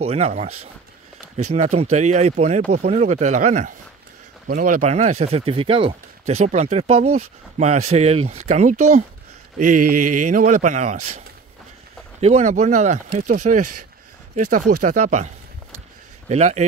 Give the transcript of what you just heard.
Pues nada más. Es una tontería y poner, pues poner lo que te dé la gana. Pues no vale para nada ese certificado. Te soplan 3 pavos más el canuto y no vale para nada más. Y bueno, pues nada, esta fue esta etapa.